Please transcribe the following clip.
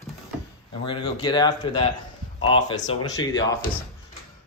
And we're gonna go get after that office. So I wanna show you the office.